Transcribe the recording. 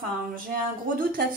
Enfin, j'ai un gros doute là-dessus.